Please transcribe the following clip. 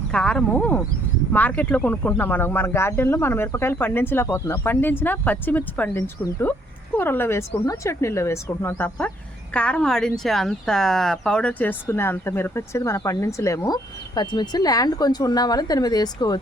కారము మార్కెట్లో కొనుక్కుంటున్నాం మనం. మన గార్డెన్లో మనం మిరపకాయలు పండించలేకపోతున్నాం. పండించినా పచ్చిమిర్చి పండించుకుంటూ కూరల్లో వేసుకుంటున్నాం, చట్నీల్లో వేసుకుంటున్నాం తప్ప కారం ఆడించే అంత పౌడర్ చేసుకునే అంత మిరపచ్చేది మనం పండించలేము. పచ్చిమిర్చి ల్యాండ్ కొంచెం ఉన్న వాళ్ళు దాని మీద వేసుకోవచ్చు.